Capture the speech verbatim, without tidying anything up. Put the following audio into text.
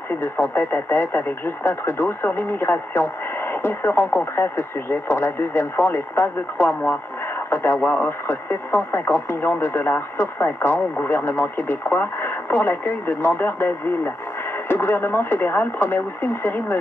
De son tête-à-tête avec Justin Trudeau sur l'immigration. Il se rencontrait à ce sujet pour la deuxième fois en l'espace de trois mois. Ottawa offre sept cent cinquante millions de dollars sur cinq ans au gouvernement québécois pour l'accueil de demandeurs d'asile. Le gouvernement fédéral promet aussi une série de mesures.